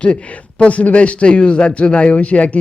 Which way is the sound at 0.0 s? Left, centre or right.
Left.